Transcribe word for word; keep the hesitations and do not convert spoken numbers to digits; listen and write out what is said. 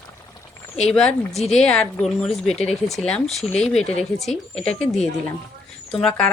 এইবার জিরে আর গোলমরিচ বেটে রেখেছিলাম, শিলেই বেটে রেখেছি, এটাকে দিয়ে দিলাম। তোমরা কারা।